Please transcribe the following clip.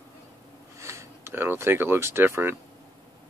I don't think it looks different.